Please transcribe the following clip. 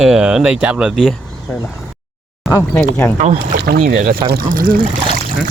มันได้จับเหรอดิ ใช่ละ เอ้าในกระชัง เอาอันนี้เดี๋ยวกระชัง เอาเร็วๆ